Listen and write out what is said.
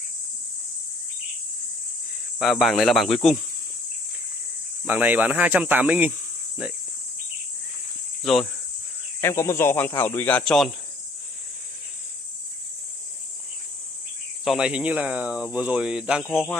Và bảng này là bảng cuối cùng. Bảng này bán 280.000. Đấy. Rồi, em có một giò hoàng thảo đùi gà tròn. Giò này hình như là vừa rồi đang kho hoa.